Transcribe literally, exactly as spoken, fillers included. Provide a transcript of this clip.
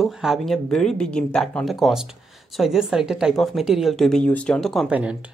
Having a very big impact on the cost. So I just select a type of material to be used on the component.